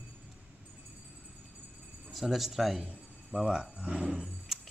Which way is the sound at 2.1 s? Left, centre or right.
Centre.